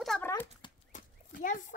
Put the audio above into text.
Yes.